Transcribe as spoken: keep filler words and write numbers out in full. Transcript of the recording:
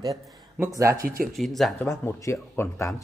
Mức giá chín triệu chín giảm cho bác một triệu còn tám.